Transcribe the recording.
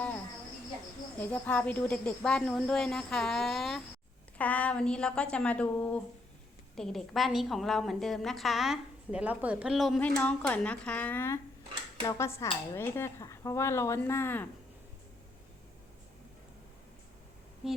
เดี๋ยวจะพาไปดูเด็กๆบ้านนู้นด้วยนะคะ ค่ะ วันนี้เราก็จะมาดู เด็กๆบ้านนี้ของเราเหมือนเดิมนะคะ เดี๋ยวเราเปิดพัดลมให้น้องก่อนนะคะ เราก็สายไว้ด้วยค่ะ เพราะว่าร้อนมาก